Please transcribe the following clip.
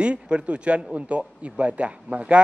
bertujuan untuk ibadah. Maka